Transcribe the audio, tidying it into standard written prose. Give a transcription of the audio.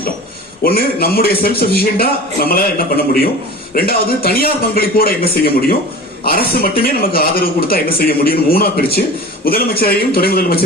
ஒண்ணு, நம்முடைய செல்ஃப் சஃபிஷியண்டா நம்மளால என்ன பண்ண முடியும். ரெண்டாவது, தனியார் பங்களிப்போட என்ன செய்ய முடியும், அரசு மட்டுமே நமக்கு ஆதரவு கொடுத்தா என்ன செய்ய முடியும், மூணா பிரிச்சு முதலமைச்சரையும் துணை முதலமைச்சர்.